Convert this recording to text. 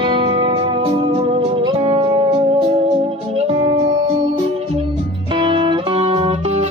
(no speech)